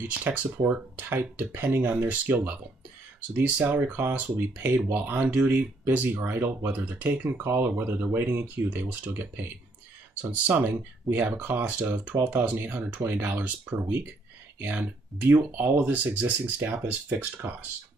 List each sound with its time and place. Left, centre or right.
0.0 s speech: right